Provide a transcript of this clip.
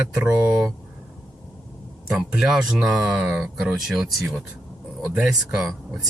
Метро, там Пляжна, коротше, оці от, Одеська, оці.